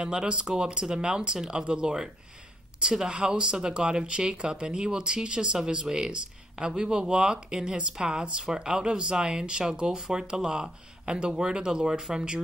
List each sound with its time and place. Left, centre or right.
0.0 s speech: right